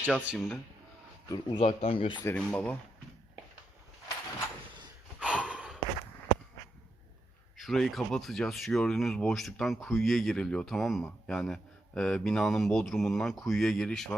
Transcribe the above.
Şimdi. Dur uzaktan göstereyim baba. Şurayı kapatacağız. Şu gördüğünüz boşluktan kuyuya giriliyor, tamam mı? Yani binanın bodrumundan kuyuya giriş var.